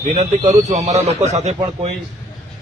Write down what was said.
વિનંતી કરું છું, અમારા લોકો સાથે પણ કોઈ.